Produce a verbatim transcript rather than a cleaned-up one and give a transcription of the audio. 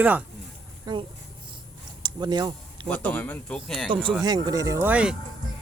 เนาะ วันเหนียว ว่า ว่าต้ม ต้องให้มันสุกแห้ง ต้มสุกแห้งไปเดี๋ยวโอ้ย.